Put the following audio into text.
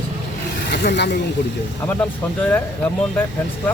আপনার নাম এবং পরিচয়? আমার নাম সঞ্জয় রায়, রামমোহন রায় ফ্যান্স ক্লাব।